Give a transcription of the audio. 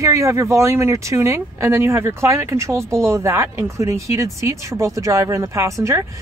Here you have your volume and your tuning, and then you have your climate controls below that, including heated seats for both the driver and the passenger.